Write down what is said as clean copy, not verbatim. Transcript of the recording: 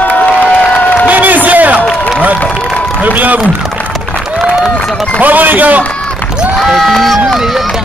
Les Mézières. Ouais, très bien à vous. Bravo les gars.